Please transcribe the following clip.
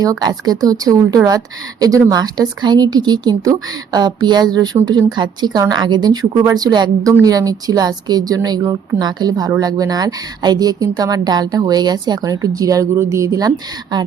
হোক, আজকে তো হচ্ছে উল্টো রথ, এর জন্য মাছ টাছ খাইনি ঠিকই, কিন্তু পেঁয়াজ রসুন টসুন খাচ্ছি, কারণ আগের দিন শুক্রবার ছিল, একদম নিরামিষ ছিল। আজকে এর জন্য এগুলো একটু না খেলে ভালো লাগবে না। আর এদিকে কিন্তু আমার ডালটা হয়ে গেছে, এখন একটু জিরার গুঁড়ো দিয়ে দিলাম। আর